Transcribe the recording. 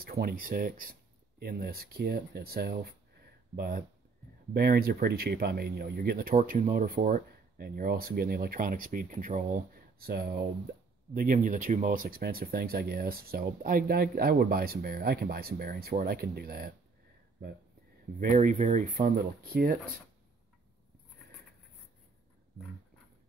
26 in this kit itself, but bearings are pretty cheap. I mean, you know, you're getting the Torquetune motor for it, and you're also getting the electronic speed control. So they're giving you the two most expensive things, I guess. So I would buy some bearings. I can buy some bearings for it. I can do that. But very, very fun little kit.